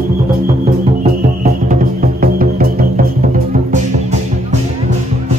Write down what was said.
(no speech)